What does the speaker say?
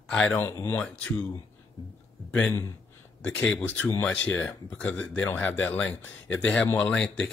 I don't want to bend the cables too much here because they don't have that length. If they have more length, they